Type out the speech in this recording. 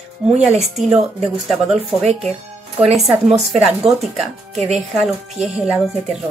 Muy al estilo de Gustavo Adolfo Bécquer, con esa atmósfera gótica que deja los pies helados de terror.